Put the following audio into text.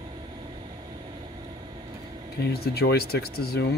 You can use the joysticks to zoom.